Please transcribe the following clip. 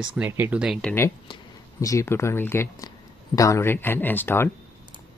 Is connected to the internet, GProton will get downloaded and installed.